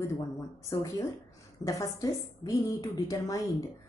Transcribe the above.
With 1 1. So here the first is we need to determine.